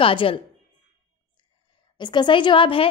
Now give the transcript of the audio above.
काजल। इसका सही जवाब है।